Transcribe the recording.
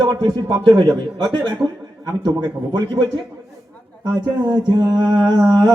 আবার পেশির পাংচার হয়ে যাবে, অতএব এখন আমি তোমাকে খাবো। বলে কি বলছে? আজা আজা।